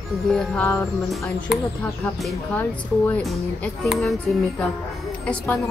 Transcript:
Wir haben einen schönen Tag gehabt in Karlsruhe und in Ettingen, sind mit der S-Bahn.